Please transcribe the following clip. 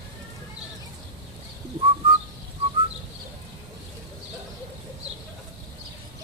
(no speech)